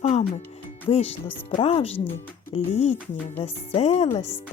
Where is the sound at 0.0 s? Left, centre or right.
Left.